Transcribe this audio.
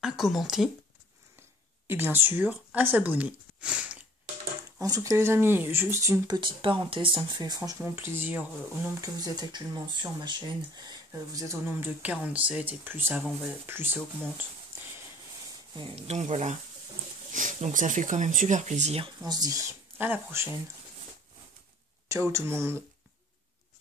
À commenter et bien sûr à s'abonner. En tout cas les amis, juste une petite parenthèse, ça me fait franchement plaisir au nombre que vous êtes actuellement sur ma chaîne. Vous êtes au nombre de 47 et plus ça avance, plus ça augmente. Donc voilà. Donc ça fait quand même super plaisir. On se dit à la prochaine. Ciao tout le monde.